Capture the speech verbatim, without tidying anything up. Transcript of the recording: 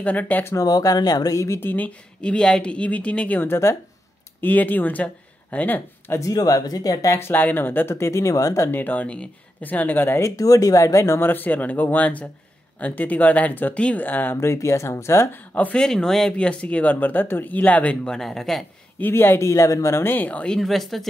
Tax नभएको कारणले हाम्रो इबिटी नै इबिआइटी इबिटी नै के हुन्छ त? इएटी हुन्छ, होइन? जिरो भएपछि त्यहाँ ट्याक्स लागेन भने त त्यति नै भयो नि त नेट अर्निङ। त्यस कारणले गर्दाखेरि त्यो divide by number of share भनेको वान छ। अनि त्यति गर्दाखेरि जति हाम्रो इपिएस आउँछ। अब फेरि नयाँ इपिएस चाहिँ के गर्नुपर्छ त? त्यो इलेभेन बनाएर क्या, इबिआइटी इलेभेन बनाउने, इन्ट्रेस्ट त।